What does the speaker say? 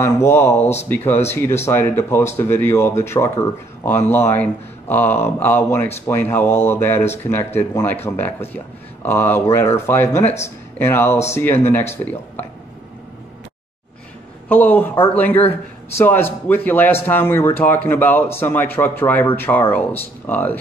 Walls because he decided to post a video of the trucker online. I want to explain how all of that is connected when I come back with you. We're at our 5 minutes, and I'll see you in the next video. Bye. Hello, Artlinger. So I was with you last time we were talking about semi-truck driver Charles.